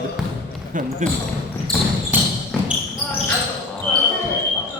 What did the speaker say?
안 되는.